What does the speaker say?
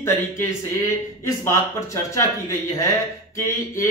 तरीके से इस बात पर चर्चा की गई है कि।